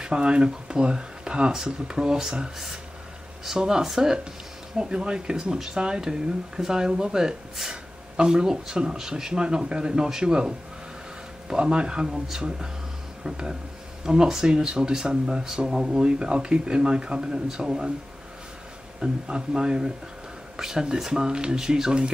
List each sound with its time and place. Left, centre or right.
0.0 s speech: right
18.9 s speech: right